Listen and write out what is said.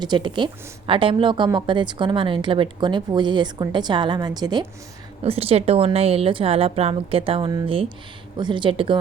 చెట్టుకి. ఆ టైంలో ఒక మొక్క తెచ్చుకొని మనం ఇంట్లో పెట్టుకొని పూజ చేసుకుంటే చాలా మంచిది. ఉసిరి చెట్టు ఉన్న ఇల్లు చాలా ప్రాముఖ్యత ఉంది. ఉసిరి చెట్టుకు.